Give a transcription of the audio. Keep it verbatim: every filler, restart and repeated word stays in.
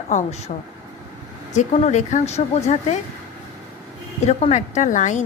অংশ। যে কোনো রেখাংশ বোঝাতে এরকম একটা লাইন।